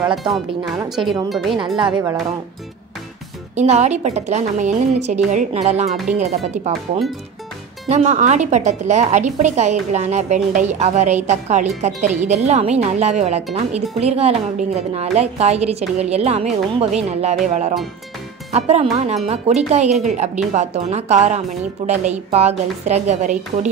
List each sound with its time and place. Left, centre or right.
0.3 s speech: centre
0.8 s speech: centre
1.8 s speech: centre
3.5 s a woman's voice: right
5.9 s speech: centre
6.1 s a woman's voice: right
18.5 s a woman's voice: right